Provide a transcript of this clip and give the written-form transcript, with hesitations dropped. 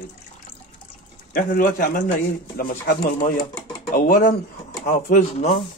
إحنا دلوقتي عملنا إيه لما سحبنا المية؟ اولا حافظنا.